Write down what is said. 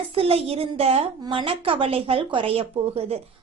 மனசுல இருந்த மனக்கவலைகள் குறைய போகுது.